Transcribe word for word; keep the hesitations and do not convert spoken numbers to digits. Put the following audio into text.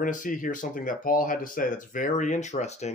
We're gonna see here something that Paul had to say that's very interesting.